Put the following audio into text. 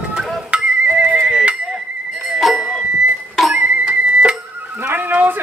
何直せ。